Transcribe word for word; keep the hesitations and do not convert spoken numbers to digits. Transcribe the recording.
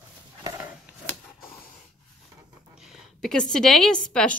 Because today is special.